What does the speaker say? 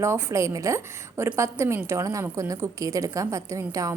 Law ഫ്ലെയിമിൽ ഒരു 10 മിനിറ്റോളം നമുക്കൊന്ന് കുക്ക് ചെയ്തെടുക്കാം. 10 മിനിറ്റ്.